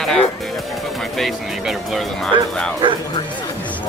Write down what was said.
Out, dude. If you put my face in there, you better blur them eyes out.